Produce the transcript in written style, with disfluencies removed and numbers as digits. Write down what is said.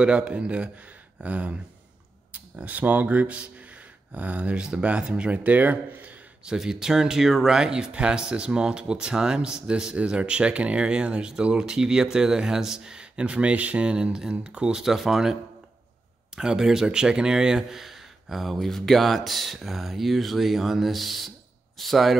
Up into small groups. There's the bathrooms right there. So if you turn to your right, you've passed this multiple times. This is our check-in area. There's the little TV up there that has information and cool stuff on it. But here's our check-in area. We've got usually on this side